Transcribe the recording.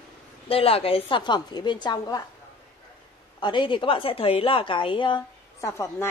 Đây là cái sản phẩm phía bên trong các bạn. Ở đây thì các bạn sẽ thấy là cái sản phẩm này.